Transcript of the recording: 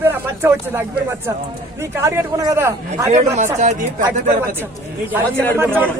మచ్చ వచ్చింది, అగ్గిపొడి మచ్చ. నీ కాడు కట్టుకున్నా కదా, అదే మచ్చ, అది పెద్ద అగ్గిపొడి మచ్చ. అది చిన్న మచ్చ.